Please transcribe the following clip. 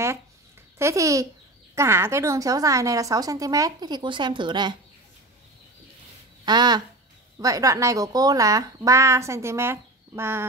Thế thì cả cái đường chéo dài này là 6 cm. Thế thì cô xem thử này. À, vậy đoạn này của cô là 3 cm. 3.